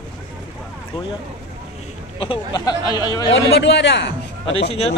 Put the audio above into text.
Oh ya. Ayo, ayo, ayo. Oh, nomor 2 ada. Ada isinya.